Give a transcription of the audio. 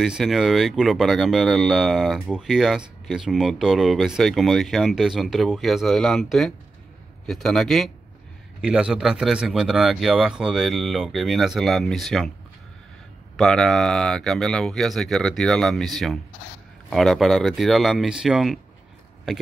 Diseño de vehículo para cambiar las bujías, que es un motor V6, como dije antes, son tres bujías adelante que están aquí y las otras tres se encuentran aquí abajo de lo que viene a ser la admisión. Para cambiar las bujías hay que retirar la admisión. Ahora, para retirar la admisión hay que